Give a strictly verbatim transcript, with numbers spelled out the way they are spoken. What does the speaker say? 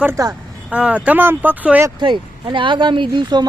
કરતા અ, તમામ પક્ષો એક થઈ અને આગામી દિવસોમાં.